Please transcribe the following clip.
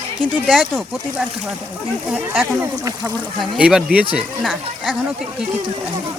কিন্তু দেয় তো, প্রতিবার খাবার দেয়, কিন্তু এখনও কোনো খবর হয়নি। এইবার দিয়েছে? না, এখনও কেউ কিছু দেয়নি।